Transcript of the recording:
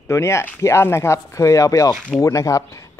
ตัวเนี้ยพี่อั้นนะครับเคยเอาไปออกบูธนะครับ